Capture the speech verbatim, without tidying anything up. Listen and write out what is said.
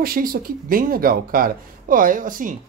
Eu achei isso aqui bem legal, cara. Ó, eu, assim,